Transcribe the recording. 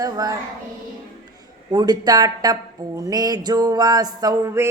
ઉડતા ટપ્પુને જોવા સૌએ.